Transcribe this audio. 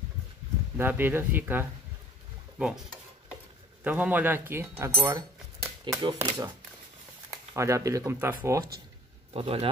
Da abelha ficar bom. Então vamos olhar aqui agora o que que eu fiz, ó. Olha a abelha como tá forte. Pode olhar.